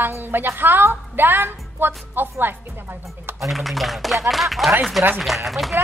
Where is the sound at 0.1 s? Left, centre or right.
Right.